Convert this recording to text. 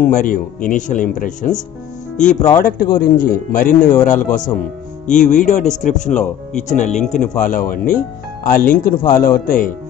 మరియు initial impressions. ఈ product గురించి మరిన్ని వివరాల కోసం ఈ వీడియో డిస్క్రిప్షన్లో ఇచ్చిన లింక్ని ఫాలో అవ్వండి. ఆ లింక్ని ఫాలో అవుతే